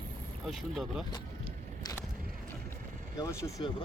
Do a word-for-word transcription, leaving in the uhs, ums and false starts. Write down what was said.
Ha, şunu da bırak. Yavaşça suya bırak.